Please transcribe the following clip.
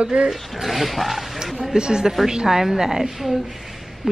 Yogurt. Stir the pot. This is the first time that